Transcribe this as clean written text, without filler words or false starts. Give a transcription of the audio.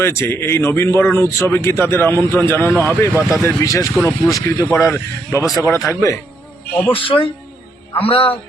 রয়েছে, এই নবীনবরণ উৎসবে কি তাদের আমন্ত্রণ জানানো হবে বা তাদের বিশেষ কোনো পুরস্কৃত করার ব্যবস্থা করা থাকবে? অবশ্যই আমরা।